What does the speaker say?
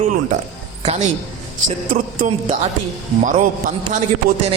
ఉంటారు. కానీ శత్రుత్వం దాటి మరో పంతానికి పోతేనే.